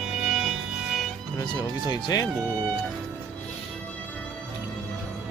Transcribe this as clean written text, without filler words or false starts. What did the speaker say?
그래서 여기서 이제 뭐.